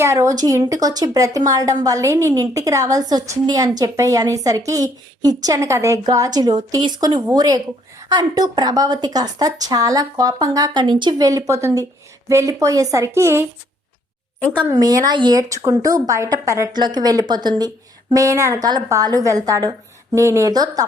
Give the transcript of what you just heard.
ఆ రోజు ఇంటికొచ్చి బ్రతిమాలడం వల్లే నేను ఇంటికి రావాల్సి వచ్చింది అని చెప్పే అనేసరికి, ఇచ్చాను కదే గాజులు తీసుకుని ఊరేగు అంటూ ప్రభావతి కాస్త చాలా కోపంగా అక్కడి నుంచి వెళ్ళిపోతుంది. వెళ్ళిపోయేసరికి ఇంకా మీనా ఏడ్చుకుంటూ బయట పెరట్లోకి వెళ్ళిపోతుంది. మీనా వెనకాల బాలు వెళ్తాడు. నేనేదో